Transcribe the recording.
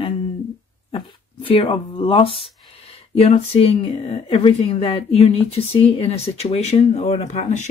and a fear of loss. You're not seeing everything that you need to see in a situation or in a partnership.